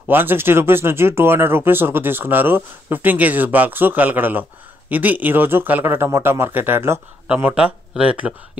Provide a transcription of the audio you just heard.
160 rupees నుంచి 200 rupees వరకు తీసుకున్నారు 15 kgs box కలకడలో. ఇది ఈరోజు కలకడ టమోటా మార్కెట్ యార్డ్లో టమోటా రేట్లు.